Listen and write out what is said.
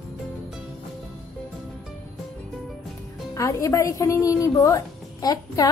আর এবার এখানে নিয়ে নিব 1 কাপ।